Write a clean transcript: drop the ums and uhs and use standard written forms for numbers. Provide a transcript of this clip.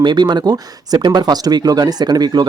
Maybe మనకు September first వీక్లో కానీ సెకండ్ వీక్లో.